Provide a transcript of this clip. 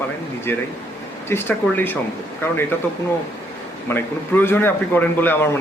পারেন নিজেরাই, চেষ্টা করলেই সম্ভব। কারণ এটা তো কোনো প্রয়োজনে আপনি করেন বলে আমার মনে।